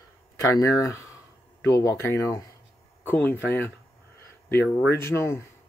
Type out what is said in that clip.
Kymera dual volcano cooling fan. The original.